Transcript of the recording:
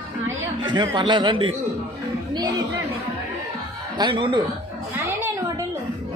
పర్లేదు రండి. మీరు ఇటు రండి. కానీ నువ్వు. నేను హోటల్.